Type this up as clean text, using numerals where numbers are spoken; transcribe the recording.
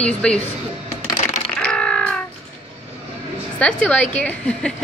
Боюсь, боюсь. Ставьте лайки.